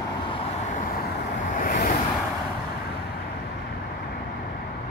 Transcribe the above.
(no speech)